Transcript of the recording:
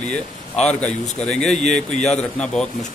लिए आर का यूज करेंगे। ये कोई याद रखना बहुत मुश्किल।